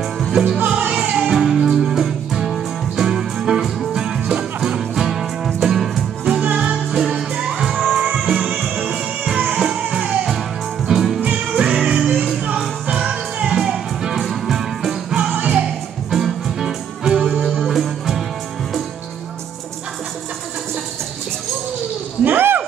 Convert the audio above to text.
Oh yeah. Look up to the day. It really beats on Saturday. Oh yeah. Ooh. Nice.